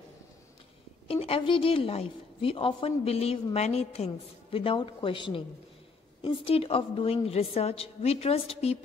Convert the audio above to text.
In everyday life, we often believe many things without questioning. Instead of doing research, we trust people.